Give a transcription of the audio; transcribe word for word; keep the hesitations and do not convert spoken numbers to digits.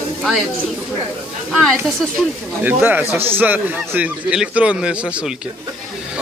А это что такое? А, это сосульки. Да, со- со- электронные сосульки.